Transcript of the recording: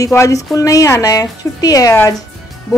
को आज स्कूल नहीं आना है, छुट्टी है आज।